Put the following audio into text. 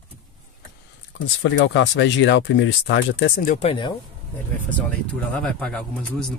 Quando você for ligar o carro, você vai girar o primeiro estágio até acender o painel. Ele vai fazer uma leitura lá, vai apagar algumas luzes no